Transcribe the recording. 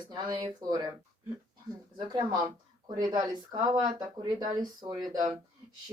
Весняної флори. Зокрема, Corydalis cava та Corydalis solida.